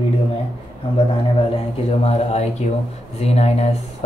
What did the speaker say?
Video में हम बताने वाले हैं कि जो हमारा iQOO Z9s।